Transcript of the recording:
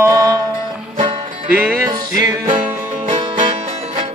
Want is you.